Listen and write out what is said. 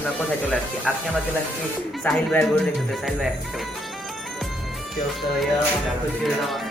আমরা কোথায় চলে আসছি? আজকে আমরা চলে আসছি সাহিল ভাইয়ের গরু দেখতে। সাহিল ভাই, কি অবস্থা ভাইয়া?